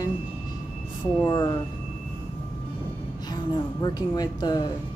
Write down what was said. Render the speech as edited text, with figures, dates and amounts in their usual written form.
For, I don't know, working with the